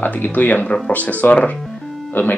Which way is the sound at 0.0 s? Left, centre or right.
Left.